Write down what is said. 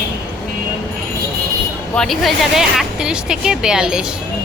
Body হয়ে যাবে 38 থেকে 42।